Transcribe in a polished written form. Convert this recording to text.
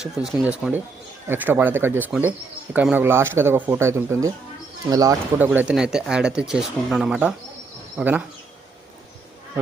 Full screen చేసుకోండి. Extra part అయితే cut చేసుకోండి. ఇక్కడ మనకు లాస్ట్కి అయితే ఒక ఫోటో అయితే ఉంటుంది. లాస్ట్ ఫోటో కూడా అయితే నేనైతే యాడ్ అయితే చేసుకుంటున్నాను అనమాట. ఓకేనా?